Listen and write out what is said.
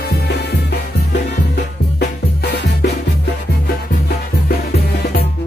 (no speech)